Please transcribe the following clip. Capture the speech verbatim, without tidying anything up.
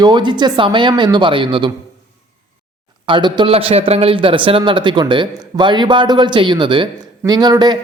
യോജിച്ച സമയം എന്ന് പറയുന്നതും. അടുത്തുള്ള ക്ഷേത്രങ്ങളിൽ ദർശനം നടത്തിക്കൊണ്ട് വഴിപാടുകൾ ചെയ്യുന്നത് നിങ്ങളുടെ